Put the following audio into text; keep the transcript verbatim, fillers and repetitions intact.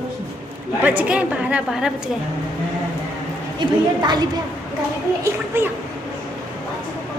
बज गए बारह, बारह बज गए। ए भैया, ताली भैया, गाली भैया, एक मिनट भैया।